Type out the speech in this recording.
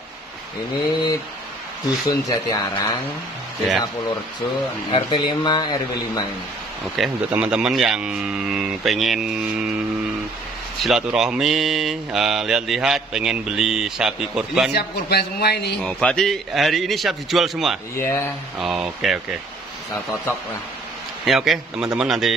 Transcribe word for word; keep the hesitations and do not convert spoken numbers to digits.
Ini Dusun Jatiarang, Desa ya. Polorejo, hmm. R T lima R W lima ini. Oke, untuk teman-teman yang pengen silaturahmi, lihat-lihat, pengen beli sapi kurban. Ini siap kurban semua ini. Oh, berarti hari ini siap dijual semua? Iya. Oke, oke. Asal cocok lah. Ya oke, teman-teman nanti.